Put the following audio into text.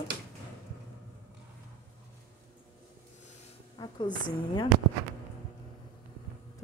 A cozinha.